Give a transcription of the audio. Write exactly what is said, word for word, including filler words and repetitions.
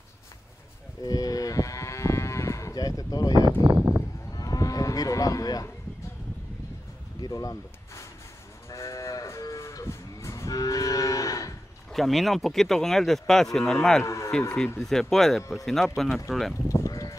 Eh, ya este toro ya es un, es un Girolando ya. Girolando. Camina un poquito con él despacio, normal, si, si, si se puede, pues si no, pues no hay problema.